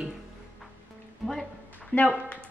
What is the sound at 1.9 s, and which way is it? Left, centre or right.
Speech, left.